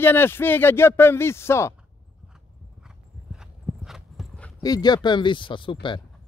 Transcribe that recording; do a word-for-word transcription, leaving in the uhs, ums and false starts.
Egyenes vége, gyöpön vissza! Így gyöpön vissza, szuper.